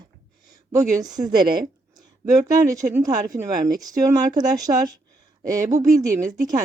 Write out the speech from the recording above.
Bugün sizlere böğürtlen reçelinin tarifini vermek istiyorum arkadaşlar. Bu bildiğimiz diken